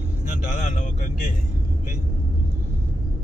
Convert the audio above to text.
Nyob nrad lawv ua kaw nkej.